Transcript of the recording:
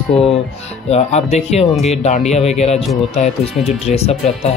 को आप देखे होंगे डांडिया वगैरह जो होता है तो इसमें जो ड्रेसअप रहता।